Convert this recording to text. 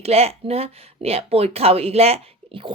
แล้วนะเนี่ยปวดเข่าอีกแล้ว